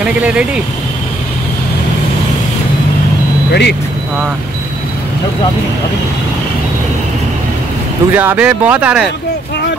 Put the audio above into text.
के लिए ready? Ready? हाँ। रुक जा, अबे बहुत आ रहा है।